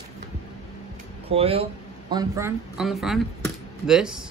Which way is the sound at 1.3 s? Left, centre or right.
Right.